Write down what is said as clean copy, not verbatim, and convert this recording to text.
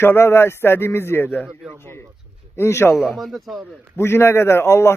Şuşada və istədiyimiz yerdə. İnşallah. Bu günə qədər Allah.